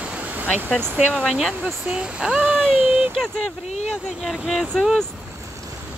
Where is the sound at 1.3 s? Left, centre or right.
Centre.